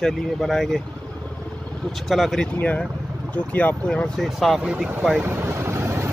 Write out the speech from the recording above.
शैली में बनाए गए कुछ कलाकृतियां हैं जो कि आपको यहाँ से साफ नहीं दिख पाएगी।